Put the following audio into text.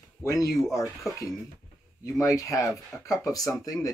When you are cooking, you might have a cup of something that